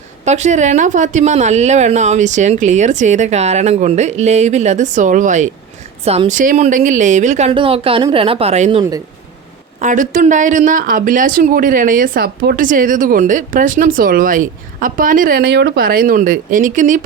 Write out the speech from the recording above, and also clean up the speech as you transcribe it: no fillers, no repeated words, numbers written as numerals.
പക്ഷേ റെന ഫാത്തിമ നല്ലവണ്ണം ആ വിഷയം ക്ലിയർ ചെയ്ത കാരണം കൊണ്ട് ലൈവിൽ അത് സോൾവായി. സംശയമുണ്ടെങ്കിൽ ലൈവിൽ കണ്ടു നോക്കാനും രണ പറയുന്നുണ്ട്. അടുത്തുണ്ടായിരുന്ന അഭിലാഷും കൂടി രണയെ സപ്പോർട്ട് ചെയ്തതുകൊണ്ട് പ്രശ്നം സോൾവായി. അപ്പാനി രണയോട് പറയുന്നുണ്ട്, എനിക്ക് നീ